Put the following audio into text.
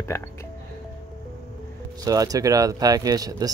Back. So I took it out of the package. This